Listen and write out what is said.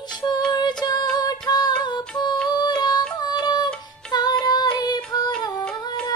সূর্য ওঠা ভোর আমার আর তারায় ভরা।